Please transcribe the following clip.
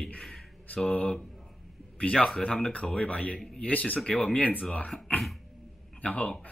说比较合他们的口味吧，也许是给我面子吧。然后。